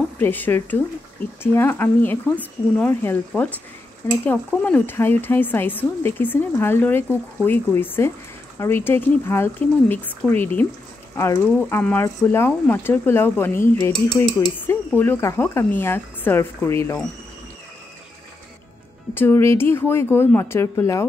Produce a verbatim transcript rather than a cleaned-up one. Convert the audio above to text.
প্ৰেছাৰটো। এতিয়া আমি এখন স্পুনৰ হেল্পত এনেকৈ অকণমান উঠাই উঠাই চাইছোঁ। দেখিছেনে, ভালদৰে কুক হৈ গৈছে। আৰু এতিয়া এইখিনি ভালকৈ মই মিক্স কৰি দিম আৰু আমাৰ পোলাও, মটৰ পোলাও বনি ৰেডি হৈ গৈছে। ব'লক আহক, আমি ইয়াক ছাৰ্ভ কৰি লওঁ। তো ৰেডি হৈ গ'ল মটৰ পোলাও।